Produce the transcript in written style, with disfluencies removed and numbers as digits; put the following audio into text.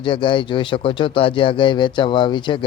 જે ગાય જોઈ શકો છો, તો આજે આ ગાય વેચાવા આવી છે.